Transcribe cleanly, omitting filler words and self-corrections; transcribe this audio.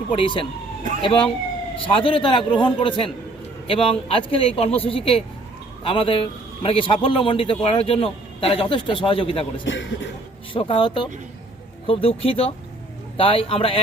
পড়িয়েছেন এবং সাদরে তারা গ্রহণ করেছেন এবং আজকের এই কর্মসূচিকে আমাদের মানে কি সাফল্যমণ্ডিত করার জন্য তারা যথেষ্ট সহযোগিতা করেছেন। শোকাহত, খুব দুঃখিত। তাই আমরা।